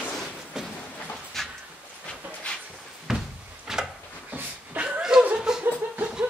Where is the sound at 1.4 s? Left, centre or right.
Centre.